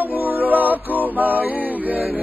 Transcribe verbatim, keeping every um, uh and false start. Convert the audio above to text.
Anwụrụ ọkụ ma ughere.